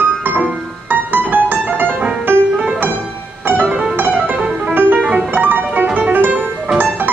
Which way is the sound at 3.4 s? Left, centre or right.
Right.